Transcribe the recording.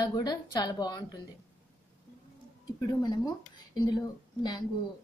కూడా చాలా బాగుంటుంది. ఇప్పుడు మనము ఇందులో మ్యాంగో.